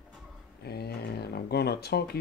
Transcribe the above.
And I'm going to talk you